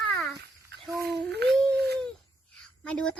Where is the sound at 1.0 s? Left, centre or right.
Right.